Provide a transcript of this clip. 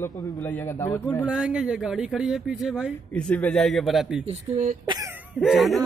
लोग को भी बुलाइएगा दावत में। बिल्कुल बुलाएंगे। ये गाड़ी खड़ी है पीछे भाई, इसी में जाएंगे बराती। इसके जाना।